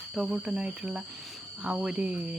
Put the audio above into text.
ടോബൂട്ടനുമായിട്ടുള്ള ആ ഒരു.